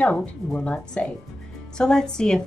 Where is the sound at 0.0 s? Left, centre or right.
Left.